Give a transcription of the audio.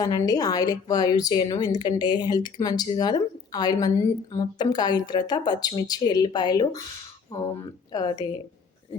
Oil ఎక్కువ use చేయను, ఎందుకంటే హెల్త్కి మంచిది కాదు. ఆయిల్ మొత్తం కాగిన తర్వాత పచ్చిమిర్చి, ఎల్లిపాయలు, అది.